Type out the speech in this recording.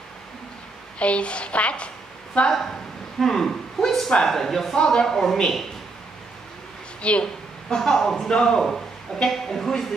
He's fat. Fat? Who is fatter, your father or me? You. Oh, no. Okay, and who is the